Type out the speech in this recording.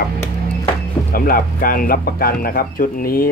สำหรับการรับประกันนะครับชุดนี้